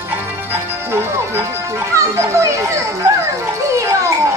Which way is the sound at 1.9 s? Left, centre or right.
Right.